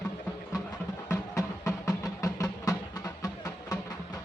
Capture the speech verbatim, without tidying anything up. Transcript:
(no speech)